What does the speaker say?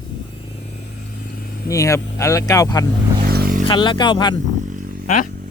นี่ครับ อันละ9,000คันละ9,000ฮะ